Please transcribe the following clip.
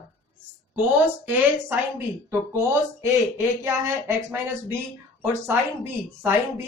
Cos A sin B, तो cos A, A क्या है x minus B, और sin B